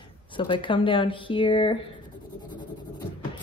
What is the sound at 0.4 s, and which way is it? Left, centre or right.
Speech, centre.